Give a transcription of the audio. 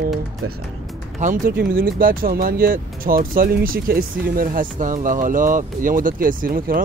بخرم. همونطور که می‌دونید بچه‌ها، من یه 4 سالی می‌شه که streamer هستم و حالا یه مدت که stream کنار.